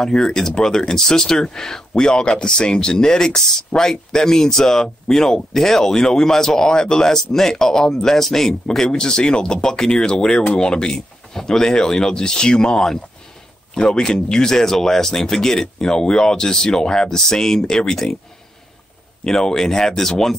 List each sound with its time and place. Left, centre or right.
0.0 s speech: centre
19.2 s speech: centre